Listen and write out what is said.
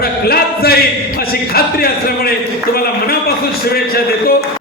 भडकलाच जाईल अशी खात्री असल्यामुळे तुम्हाला मनापासून शुभेच्छा देतो.